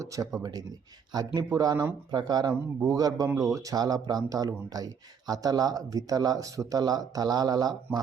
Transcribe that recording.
చెప్పబడింది. అగ్ని పురాణం ప్రకారం భూగర్భంలో చాలా ప్రాంతాలు ఉంటాయి. అతల, వితల, సుతల, తలాలల,